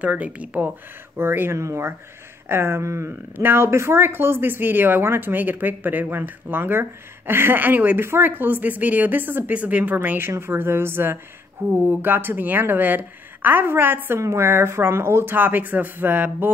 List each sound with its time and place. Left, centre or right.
0.0 s speech: centre
1.1 s a woman's voice: right
1.6 s speech: right
2.4 s a woman's voice: right
3.1 s a woman's voice: right
14.2 s speech: right